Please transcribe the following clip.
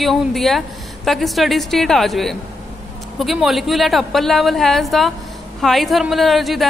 اوہ ہوندی ہے تاں کہ سٹیڈی سٹیٹ آ جاوے، کیونکہ molecule at upper level has the high thermal energy.